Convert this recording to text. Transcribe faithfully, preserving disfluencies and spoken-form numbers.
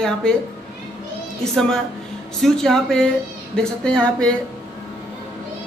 यहाँ पे इस समय स्विच यहाँ पे देख सकते हैं, यहाँ पे।